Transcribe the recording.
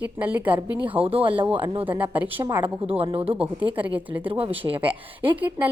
ಕಿಟ್ನಲ್ಲಿ ಗರ್ಭಿಣಿ ಹೌದೋ ಅಲ್ಲವೋ ಅನ್ನೋದನ್ನ ಪರೀಕ್ಷೆ ಮಾಡಬಹುದು ಅನ್ನೋದು ಬಹುತೇಕರಿಗೆ ತಿಳಿದಿರುವ ವಿಷಯವೇ. ಈ ಕಿಟ್ನಲ್ಲಿ.